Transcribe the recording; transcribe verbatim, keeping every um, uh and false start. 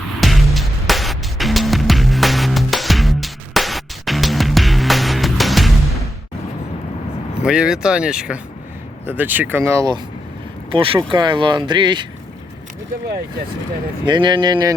Моє вітанечко, глядачі каналу Пошукайло Андрій. Ну давай я сфотографирую. Ні-ні-ні-ні.